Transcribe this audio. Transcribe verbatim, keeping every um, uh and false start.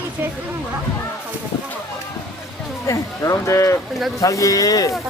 여러분들 자기.